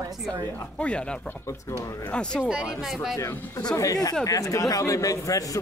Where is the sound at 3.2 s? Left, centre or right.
Left.